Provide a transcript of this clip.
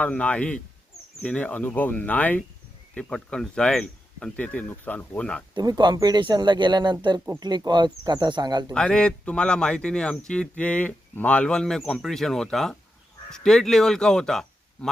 नाही. जिने अनुभव नाही ते पटकन जाईल आणि ते ते नुकसान होणार. तुम्ही कॉम्पिटिशनला गेल्यानंतर कुठली कथा सांगाल तुम्ही? अरे, तुम्हाला माहिती नाही, आमची ते मालवण में कॉम्पिटिशन होता, स्टेट लेवल का होता.